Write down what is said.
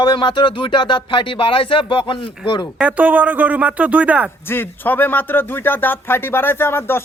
সবে মাত্র দুইটা দাঁত ফাইটি বাড়াইছে বকন গরু। এত বড় গরু মাত্র দুই দাঁত? জি, সবে মাত্র দুইটা দাঁত ফাইটি বাড়াইছে। আমার।